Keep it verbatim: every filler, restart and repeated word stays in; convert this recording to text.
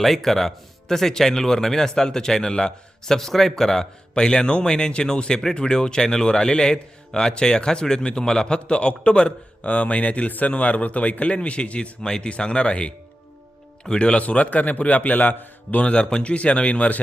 Like करा. तसेच चॅनलवर नवीन असाल तर चॅनलला सबस्क्राईब करा. पहिल्या नऊ महिन्यांचे नऊ सेपरेट व्हिडिओ चॅनलवर आलेले आहेत. आजच्या या खास व्हिडिओत मी तुम्हाला फक्त ऑक्टोबर अ, महिन्यातील सणवार, व्रतवैकल्यांविषयीचीच माहिती सांगणार आहे. व्हिडिओला सुरुवात करण्यापूर्वी आपल्याला दोन हजार पंचवीस या नवीन वर्षात.